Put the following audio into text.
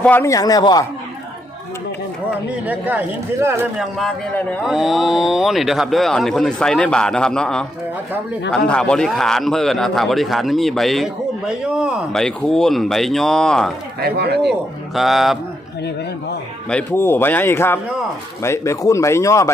พ่อมีหยังแน่พ่อ โอ้ นี่เหล็กกล้าหินศิลาและเมียงหมากนี่แหละเนี่ย อ๋อ นี่เด้อครับเด้อ อันนี้เพิ่นใส่ในบาตรนะครับเนาะ เอา อัฐบริขาร อัฐบริขาร เพิ่นอัฐบริขารนี่มีใบ ใบคูณ ใบยอ ใบคูณ ใบยอ ใบผู้ ครับ อันนี้ไปนั่นพ่อ ใบพลู ใบหยังอีกครับ ใบยอ ใบคูณ ใบยอ ใ